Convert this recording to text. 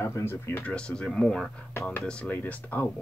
Happens if he addresses it more on this latest album.